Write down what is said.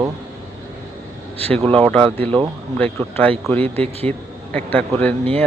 সেগুলো অর্ডার দিল। আমরা একটু ট্রাই করি, দেখি একটা করে নিয়ে।